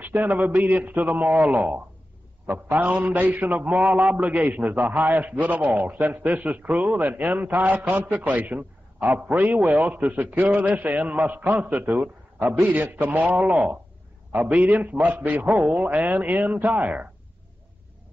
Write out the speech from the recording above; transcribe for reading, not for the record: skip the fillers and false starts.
Extent of obedience to the moral law. The foundation of moral obligation is the highest good of all. Since this is true, then entire consecration of free wills to secure this end must constitute obedience to moral law. Obedience must be whole and entire.